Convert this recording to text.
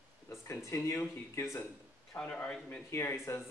Let's continue. He gives a counter argument here. He says,